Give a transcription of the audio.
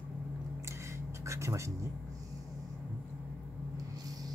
그렇게 맛있니?